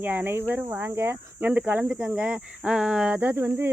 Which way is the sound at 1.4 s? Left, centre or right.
Right.